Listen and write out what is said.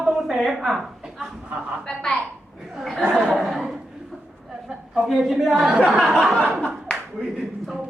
ตู้เซฟอ่ะ แปลก โอเคคิดไม่ได้ ๆ